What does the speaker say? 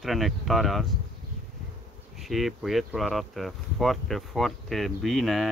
Nectar azi și puietul arată foarte, foarte bine.